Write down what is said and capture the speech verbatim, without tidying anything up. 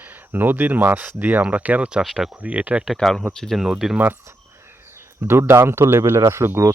নদীর মাছ দিয়ে আমরা কেন চাষটা করি, এটা একটা কারণ হচ্ছে যে নদীর মাছ দুর্দান্ত লেভেলের আসলে গ্রোথ।